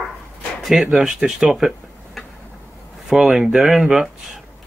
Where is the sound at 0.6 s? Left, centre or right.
Centre.